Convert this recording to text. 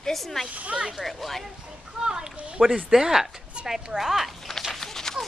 This is my favorite one. What is that? It's by Brock.